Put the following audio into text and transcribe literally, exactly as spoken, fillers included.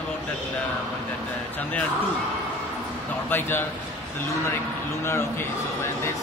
About that, uh, that uh, Chandrayaan two, the orbiter, the lunar, lunar. Okay, so when they